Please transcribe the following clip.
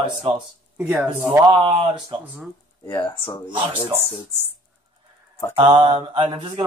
Of skulls. Yeah. There's a lot of skulls. Yeah, so yeah, it's fucking. And I'm just gonna.